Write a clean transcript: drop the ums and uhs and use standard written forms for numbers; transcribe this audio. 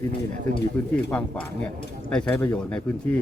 ที่นี่เนี่ยซึ่งมีพื้นที่กว้างขวางเนี่ยได้ใช้ประโยชน์ในพื้นที่